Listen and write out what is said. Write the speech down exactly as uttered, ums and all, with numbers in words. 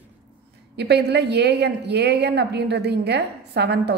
இப்போ இதில் AN AN அப்படின்றது இங்கே செவன்.